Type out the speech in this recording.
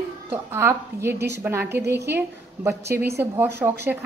तो आप ये डिश बना के देखिए, बच्चे भी इसे बहुत शौक से खाएं।